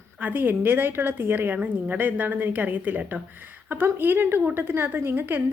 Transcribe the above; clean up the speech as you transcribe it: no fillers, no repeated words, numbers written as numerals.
അത് എന്റേതായിട്ടുള്ള തിയറിയാണ്, നിങ്ങളുടെ എന്താണെന്ന് എനിക്കറിയത്തില്ല കേട്ടോ. അപ്പം ഈ രണ്ട് കൂട്ടത്തിനകത്ത് നിങ്ങൾക്ക്.